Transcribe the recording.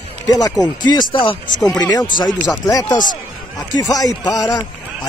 Pela conquista, os cumprimentos aí dos atletas. Aqui vai para a